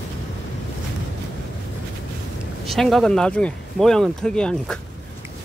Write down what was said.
생각은 나중에, 모양은 특이하니까.